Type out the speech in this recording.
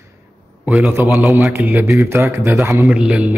وهنا طبعا لو معاك البيبي بتاعك ده حمام.